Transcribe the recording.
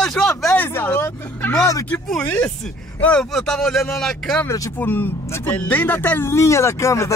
De uma vez, viado. Mano, que burrice. Eu tava olhando lá na câmera, tipo dentro da telinha da câmera, tá